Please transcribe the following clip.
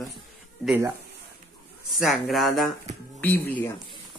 De la Sagrada Biblia.